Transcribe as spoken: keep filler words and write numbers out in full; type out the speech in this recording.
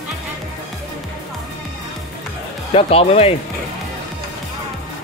Cho cột với mày.